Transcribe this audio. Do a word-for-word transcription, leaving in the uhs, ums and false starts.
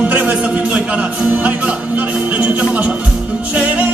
Trebuie să fim noi canați. Hai, Nicola, deci începem așa. Îmi cere.